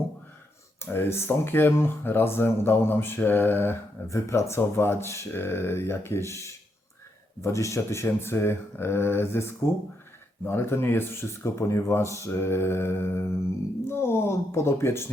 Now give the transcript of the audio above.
Z Tomkiem razem udało nam się wypracować jakieś 20 tysięcy zysku. No ale to nie jest wszystko, ponieważ no, podopieczni.